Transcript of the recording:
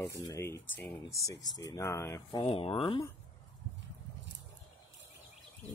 Welcome to 1869 Farm.